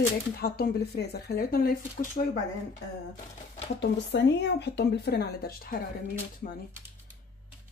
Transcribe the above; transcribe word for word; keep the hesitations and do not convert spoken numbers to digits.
كنت حاطهم بالفريزر، خليتهم ليفكوا شوي وبعدين آه، بحطهم بالصينيه وبحطهم بالفرن على درجه حرارة مية وثمانين.